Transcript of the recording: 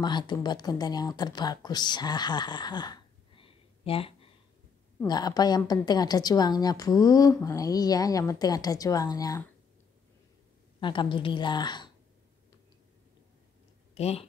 Itu buat konten yang terbagus. Hahaha. Ya, nggak apa, yang penting ada cuangnya, Bu. Nah, iya, yang penting ada cuangnya. Alhamdulillah. Oke.